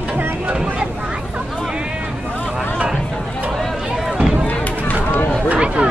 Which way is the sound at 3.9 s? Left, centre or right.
Centre.